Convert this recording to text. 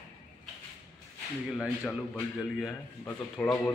देखिए लाइन चालू, बल्ब जल गया है, बस अब थोड़ा बहुत।